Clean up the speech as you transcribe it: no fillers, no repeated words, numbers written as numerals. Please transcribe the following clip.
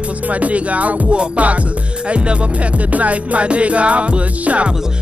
My nigga, I wore boxers. I never pack a knife, my nigga, I bust choppers.